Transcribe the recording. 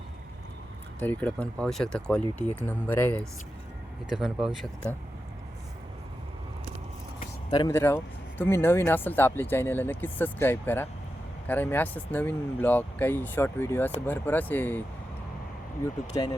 तर इकडं पण पाहू शकता, क्वालिटी एक नंबर आहे गाईस. इथं पण पाहू शकता. तर मित्रांनो, तुम्ही नवीन असाल तर आपल्या चॅनलला नक्कीच सबस्क्राईब करा, कारण मी असेच नवीन ब्लॉग, काही शॉर्ट व्हिडिओ असं भरपूर असे यूट्यूब चॅनल.